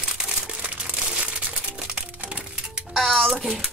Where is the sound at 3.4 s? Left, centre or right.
Centre.